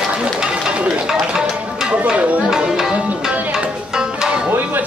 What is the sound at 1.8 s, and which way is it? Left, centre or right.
Music, right.